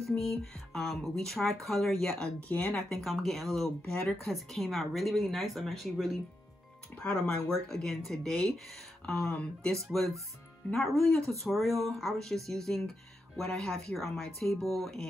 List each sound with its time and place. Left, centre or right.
0.0 s speech: centre
7.0 s speech: centre
7.6 s speech: centre
11.0 s speech: centre